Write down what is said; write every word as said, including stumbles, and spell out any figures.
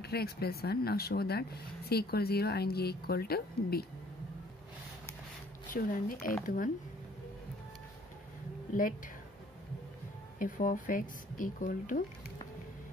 X plus one. Now show that c equal zero and a equal to b. చూడండి, eighth one, let f of x equal to.